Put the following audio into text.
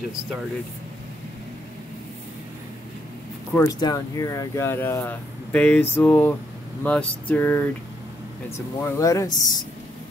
Just started. Of course, down here I got basil, mustard, and some more lettuce.